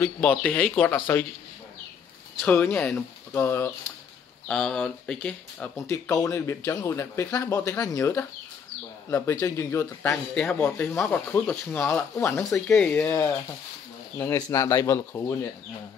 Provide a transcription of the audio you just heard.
ដូចបរទេសអីគាត់អត់សូវឈើញទេក៏អីគេពងទាកូននេះរបៀបអញ្ចឹងរួចពេលខ្លះបរទេសខ្លះញើតដល់ពេលអញ្ចឹងយើងយកទៅតាំងផ្ទះបរទេសមកគាត់ឃើញគាត់ឆ្ងល់អូអាហ្នឹងស្អីគេហ្នឹងឯងស្នាដៃរបស់លោកគ្រូនេះ។